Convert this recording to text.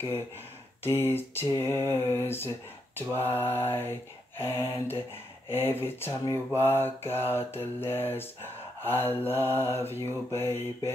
these tears dry. And every time you walk out, the less I love you, baby.